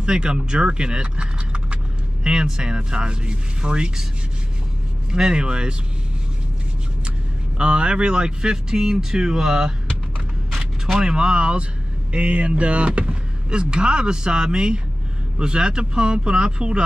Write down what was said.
Think I'm jerking it. Hand sanitizer, you freaks. Anyways, every like 15 to 20 miles, and this guy beside me was at the pump when I pulled